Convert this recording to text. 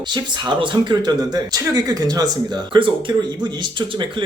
14로 3km 뛰었는데 체력이 꽤 괜찮았습니다. 그래서 5km 2분 20초쯤에.